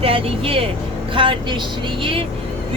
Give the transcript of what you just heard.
Birliği, kardeşliği.